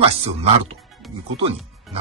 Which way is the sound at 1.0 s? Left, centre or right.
Centre.